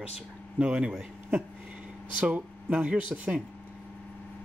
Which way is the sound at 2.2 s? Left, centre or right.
Right.